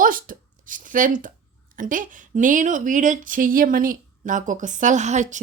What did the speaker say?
Most strength అంటే నేను video చెయ్యమని నాకు ఒక సలహా ఇచ్చింది.